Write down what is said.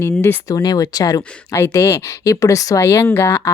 నిందిస్తూనే వచ్చారు. అయితే ఇప్పుడు స్వయంగా